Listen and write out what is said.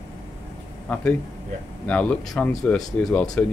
Happy? Yeah. Now look transversely as well. Turn